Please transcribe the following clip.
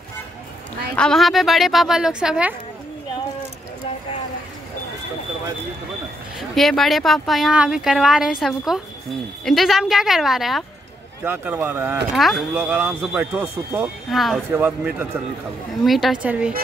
और वहाँ पे बड़े पापा लोग सब है। ये बड़े पापा यहाँ अभी करवा रहे हैं सबको। इंतजाम क्या करवा रहे हैं आप? क्या करवा रहे हैं? हाँ? तुम लोग आराम से बैठो, सुतो, और उसके बाद मीट और चर्बी खा लो। मीट और चर्बी।